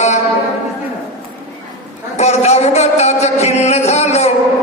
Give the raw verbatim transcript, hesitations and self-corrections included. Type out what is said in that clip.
पडदा उघडताच खिन्न झालो.